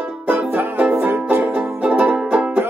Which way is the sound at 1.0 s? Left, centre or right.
Right.